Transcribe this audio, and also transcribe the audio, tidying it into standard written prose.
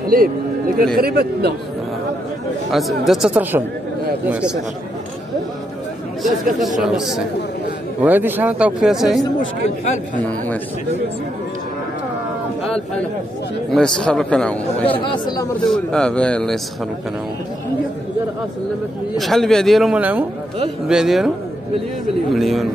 حليب لكن قريبه تنا. بدات تترشم. بدات كترشم. وهذه شحال عطاوك فيها ثاني؟ نفس المشكل بحال بحال. بحال بحال. الله يسخر لك العون. أصل الأمر دولي. باين الله يسخر لك العون. وشحال البيع ديالهم العمو؟ البيع ديالهم؟ مليون مليون. مليون.